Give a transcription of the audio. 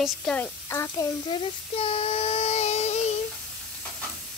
It's going up into the sky.